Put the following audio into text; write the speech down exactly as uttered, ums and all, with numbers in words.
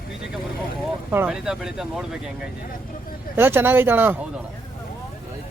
ಬೀಜಕ್ಕೆ ಬರ್ಬೇಕು. ಅಣ್ಣ. ಬೆಳೀತಾ ಬೆಳೀತಾ ನೋಡ್ಬೇಕು ಹೆಂಗೈತೆ. ಎಲ್ಲ ಚೆನ್ನಾಗೈತೆ ಅಣ್ಣ. ಹೌದಣ್ಣ.